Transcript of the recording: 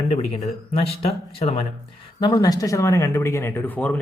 കണ്ടുപിടിക്കേണ്ടത് നഷ്ട ശതമാനം. നമ്മൾ നഷ്ട ശതമാനം കണ്ടുപിടിക്കാനായിട്ട് ഒരു ഫോർമുല.